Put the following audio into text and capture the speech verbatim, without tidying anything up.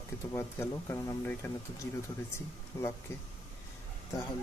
তো বাদ গেল, কারণ আমরা এখানে তো জিরো ধরেছি লবকে। তাহলে।